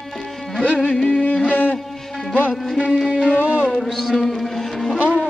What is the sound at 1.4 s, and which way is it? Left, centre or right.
Music, left.